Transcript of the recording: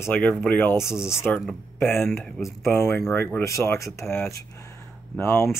Just like everybody else's is starting to bend. It was bowing right where the shocks attach. Now I'm